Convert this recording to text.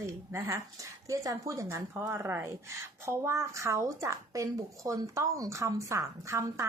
นะคะที่อาจารย์พูดอย่างนั้นเพราะอะไร เพราะว่าเขาจะเป็นบุคคลต้องคำสั่งทำตาม